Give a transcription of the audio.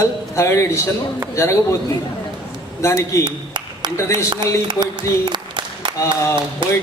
Third edition జరగబోతుంది. దానికి internationally poetry.